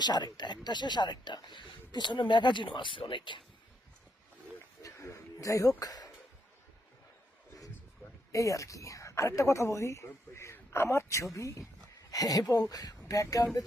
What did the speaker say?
আরেকটা, একটা শেষ আরেকটা, পিছনে ম্যাগাজিনও আছে অনেক। যাই হোক, এই আর কি। আরেকটা কথা বলি, আমার ছবি এবং ব্যাকগ্রাউন্ডে।